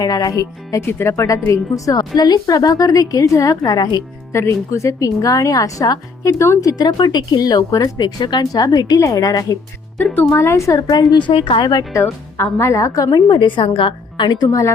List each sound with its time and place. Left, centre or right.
0.0 s a woman's voice: left
0.8 s a woman's voice: left
3.7 s a woman's voice: left
4.3 s a woman's voice: left
10.3 s a woman's voice: left
10.8 s a woman's voice: left
11.1 s speech: left
12.4 s a woman's voice: left
13.1 s a woman's voice: left
14.4 s a woman's voice: left